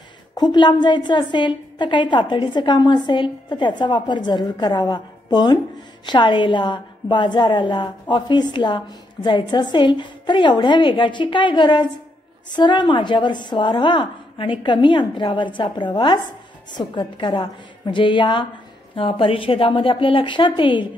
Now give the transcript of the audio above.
खूप लांब जायचं असेल तर, काही तातडीचं काम असेल तर त्याचा वापर जरूर करावा, पण शाळेला, बाजाराला, ऑफिसला जायचं असेल तर एवढ्या वेगाची काय गरज? सरळ माझ्यावर स्वार व्हा आणि कमी अंतरावरचा प्रवास सुखद करा. म्हणजे या परिच्छेदामध्ये आपल्या लक्षात येईल.